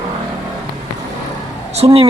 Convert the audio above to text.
손님이.